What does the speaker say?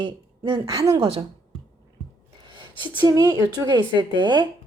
하는 거죠. 시침이 이쪽에 있을 때.